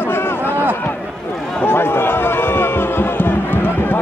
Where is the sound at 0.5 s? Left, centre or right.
Right.